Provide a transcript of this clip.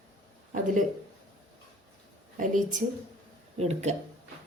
അതിൽ അലിയിച്ച് എടുക്കുക.